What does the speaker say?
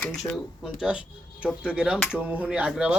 350, Chittagong, Chowmuhani, Agrabad.